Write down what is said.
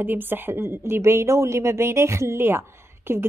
يمسح اللي باينة واللي ما باينة يخليها. كيف.